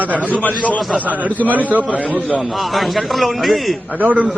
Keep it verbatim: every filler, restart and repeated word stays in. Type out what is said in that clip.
Adusumalli Sivaprasad. Shelter లో ఉండి. అదొకటి ఉంది.